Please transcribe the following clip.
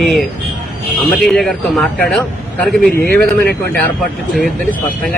అమ్మతేజ గారితో మాట్లాడాం కనుక మీరు ఏ విధమైనటువంటి ఏర్పాట్లు చేయొద్దని స్పష్టంగా.